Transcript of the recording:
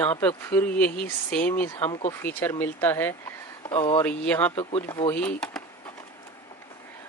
यहाँ पे फिर यही सेम ही हमको फीचर मिलता है और यहाँ पे कुछ वही।